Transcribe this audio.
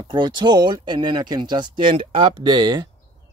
Grow tall, and then I can just stand up there.